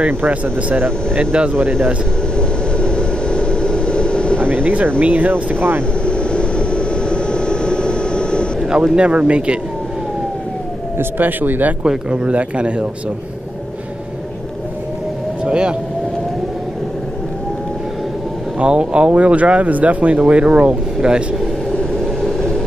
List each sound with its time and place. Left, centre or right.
0.3 s speech: right
1.5 s speech: right
2.3 s vehicle: centre
4.6 s speech: right
5.3 s speech: right
6.0 s vehicle: left
8.6 s speech: centre
11.0 s speech: right
11.8 s speech: right
15.4 s speech: centre
18.6 s speech: right